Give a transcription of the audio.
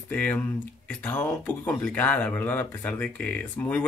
Estaba un poco complicada, la verdad, a pesar de que es muy buena.